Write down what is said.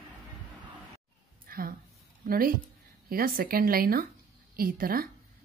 ಹಾಂ ನೋಡಿ, ಈಗ ಸೆಕೆಂಡ್ ಲೈನು ಈ ಥರ.